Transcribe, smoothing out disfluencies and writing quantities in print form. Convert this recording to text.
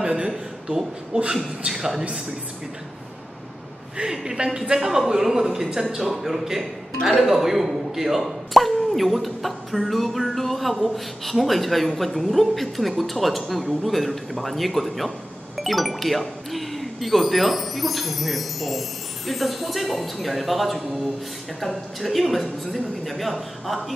하면은 또 옷이 문제가 아닐 수도 있습니다. 일단 기장감하고 이런 것도 괜찮죠? 이렇게 다른 거 한번 입어볼게요. 짠! 요것도 딱 블루 블루하고 뭔가 제가 요런 패턴에 꽂혀가지고 요런 애들을 되게 많이 했거든요. 입어볼게요. 이거 어때요? 이것도 너무 예뻐. 일단 소재가 엄청 얇아가지고 약간 제가 입으면서 무슨 생각했냐면 아,